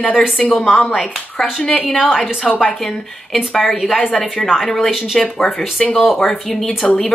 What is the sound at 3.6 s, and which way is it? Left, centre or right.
Speech, centre.